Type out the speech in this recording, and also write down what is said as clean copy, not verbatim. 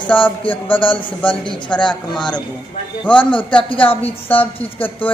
सबके एक बगल से बल्ली छोड़ा के मारबो। घर में टटिया बीच सब चीज के तोड़।